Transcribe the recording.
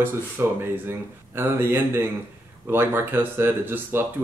Voice was so amazing. And then the ending, like Marquez said, it just left you